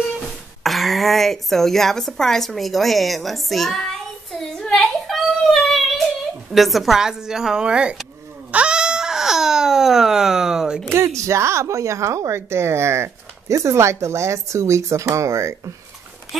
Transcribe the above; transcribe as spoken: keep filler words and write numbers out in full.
All right, so you have a surprise for me. Go ahead. Let's see. Surprise is my homework. The surprise is your homework? Oh, good job on your homework there. This is like the last two weeks of homework.